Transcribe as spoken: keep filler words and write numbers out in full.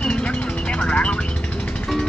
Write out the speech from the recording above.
Giống như cái bằng lạng luôn đi.